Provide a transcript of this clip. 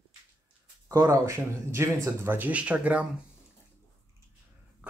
Kora 920 gram.